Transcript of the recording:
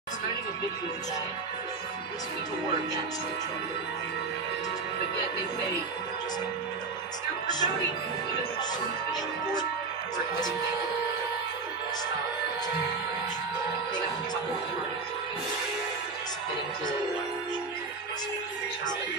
Promoting a video that people were against, but yet they say they're promoting, you know, someone who's been in court for admitting they got in trouble and charges for admitting to child.